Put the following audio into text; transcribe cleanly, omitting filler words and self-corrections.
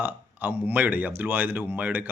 ആ ഉമ്മയുടെ, ഈ അബ്ദുൽ വാഹിദിന്റെ ഉമ്മയുടെ